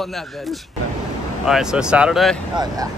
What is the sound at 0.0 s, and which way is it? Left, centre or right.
Speech, centre.